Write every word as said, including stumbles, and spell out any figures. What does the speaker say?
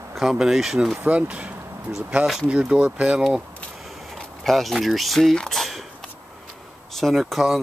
Combination in the front. Here's a passenger door panel, passenger seat, center console.